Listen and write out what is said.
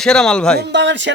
সেরা মাল ভাই। কম দামের।